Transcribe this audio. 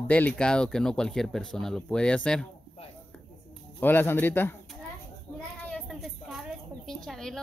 Delicado que no cualquier persona lo puede hacer. Hola, Sandrita. Hola, mira, hay bastantes cables, por fin Chabelo.